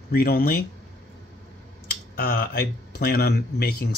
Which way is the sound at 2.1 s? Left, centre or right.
Left.